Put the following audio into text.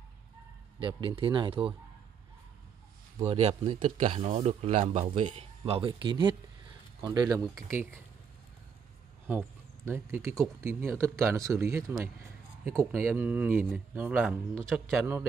Đẹp đến thế này thôi. Vừa đẹp nữa, tất cả nó được làm bảo vệ kín hết. Còn đây là một cái hộp đấy, cái cục tín hiệu tất cả nó xử lý hết trong này. Cái cục này em nhìn này, nó làm nó chắc chắn, nó đẹp.